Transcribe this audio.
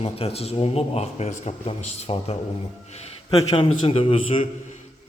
Təchiz olunub, ağ-bəyaz qapıdan istifadə olunub. Pilləkənimizin də özü.